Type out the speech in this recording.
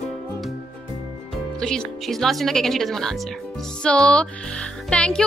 So she's lost in the cake and she doesn't want to answer. So thank you.